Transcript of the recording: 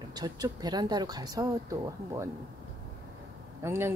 저쪽 베란다로 가서 또 한번 영양.